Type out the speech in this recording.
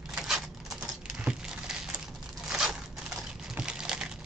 (no speech)